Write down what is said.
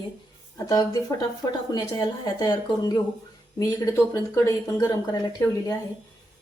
आता अगदी फटाफट आपण याच्या ह्या लाह्या तयार करून घेऊ. मी इकडे तोपर्यंत कढई पण गरम करायला ठेवलेली आहे.